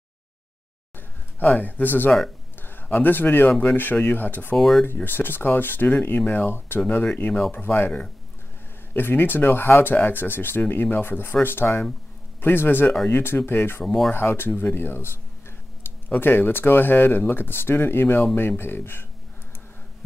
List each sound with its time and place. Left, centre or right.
1.6 s speech: left
4.6 s speech: centre
4.8 s speech: left
13.8 s speech: centre
14.1 s speech: left
16.1 s speech: left